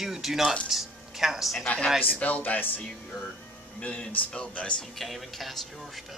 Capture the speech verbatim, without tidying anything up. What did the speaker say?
You do not cast. And I have I do. Spell dice, so you or a million spell dice, so you can't even cast your spell.